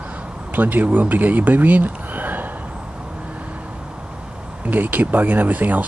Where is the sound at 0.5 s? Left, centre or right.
Right.